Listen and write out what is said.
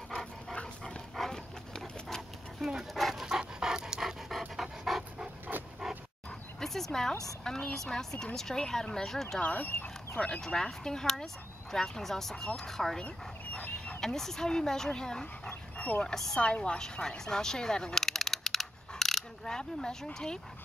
Come here. This is Mouse. I'm going to use Mouse to demonstrate how to measure a dog for a drafting harness. Drafting is also called carding. And this is how you measure him for a Siwash harness, and I'll show you that a little later. You're going to grab your measuring tape.